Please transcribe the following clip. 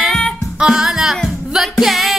On a vacation.